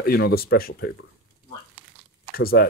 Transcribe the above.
You know, the special paper. Right. Because that